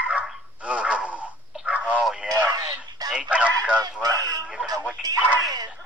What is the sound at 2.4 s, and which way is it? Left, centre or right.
Fowl, right.